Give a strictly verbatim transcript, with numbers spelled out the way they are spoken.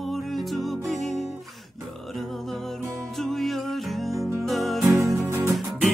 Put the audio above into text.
Yordu beni, yaralar oldu yarınlarım.